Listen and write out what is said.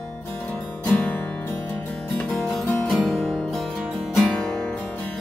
(no speech)